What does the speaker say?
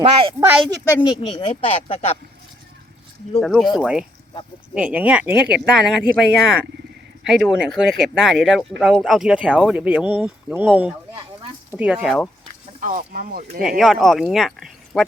ใบที่เป็นหงิกหงิกไม่แปลกแต่กับ ลูก แต่ลูกสวย กับลูก เนี่ยอย่างเงี้ยเก็บได้นะคะที่ป้าย่าให้ดูเนี่ยคือเก็บได้เดี๋ยวเราเอาทีละแถวเดี๋ยวงง แถวเนี่ยเห็นไหม เอาทีละแถว มันออกมาหมดเลย เนี่ยยอดออกอย่างเงี้ยว่า